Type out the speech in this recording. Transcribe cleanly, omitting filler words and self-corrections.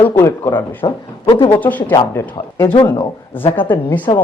Calculate করার বিষয়, প্রতি বছর সেটি আপডেট হয়। এজন্য যাকাতের নিসাব।